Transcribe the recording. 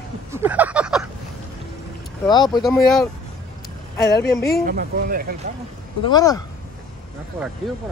Pero pues estamos ya al Airbnb. No me acuerdo dónde dejé el carro. ¿No te acuerdas? ¿Era por aquí o por